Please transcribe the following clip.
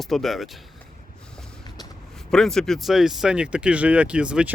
99. В принципі, цей сценік такий же, як і звичайний.